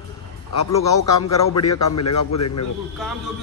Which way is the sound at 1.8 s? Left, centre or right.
Left.